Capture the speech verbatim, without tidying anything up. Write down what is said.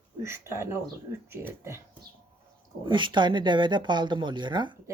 Üç tane olur. Üç yerde. Üç tane devede paldım oluyor ha?